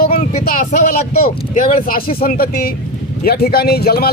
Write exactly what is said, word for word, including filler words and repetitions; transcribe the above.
बघून पिता असावा लागतो, त्यावेळेस अशी संतती या ठिकाणी जन्माला.